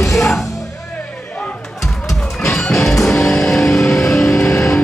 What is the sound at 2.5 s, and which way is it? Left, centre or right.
Music, centre.